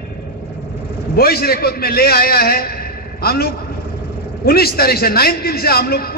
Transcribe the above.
Voice record में ले आया है। हम लोग 19 तारीख से, 19 से हम लोग।